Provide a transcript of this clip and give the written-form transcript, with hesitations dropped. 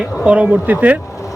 পরবর্তীতে।